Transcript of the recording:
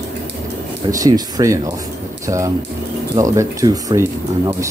But it seems free enough, but a little bit too free, and obviously.